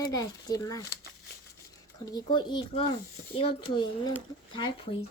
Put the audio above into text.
했지만 그리고 이건 조이는 잘 보이죠?